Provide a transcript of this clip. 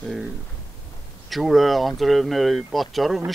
Ջուրը, անձրևների պատճառով։